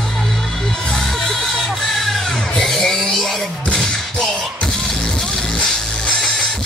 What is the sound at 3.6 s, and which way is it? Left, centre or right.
Music, centre.